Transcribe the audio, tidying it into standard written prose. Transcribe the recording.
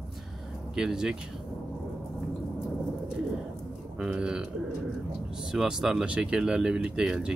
Gelecek. Sivaslarla, şekerlerle birlikte gelecek.